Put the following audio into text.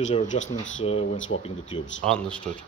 User adjustments when swapping the tubes. Understood.